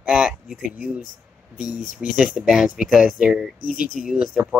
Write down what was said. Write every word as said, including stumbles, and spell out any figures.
at, you could use these resistive bands because they're easy to use, they're portable.